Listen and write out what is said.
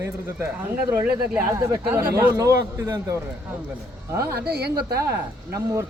ಸ್ನೇಹಿತರ ಜೊತೆ. ಹಂಗಾದ್ರೆ ಒಳ್ಳೇದಾಗ್ಲಿ, all the best. Love ಆಗ್ತಿದೆ ಅಂತ ಅವ್ರೆ ಅವ್ರ ಮೇಲೆ. ಹಾಂ, ಅದೇ ಹೆಂಗ್ ಗೊತ್ತಾ, ನಮ್ಮ.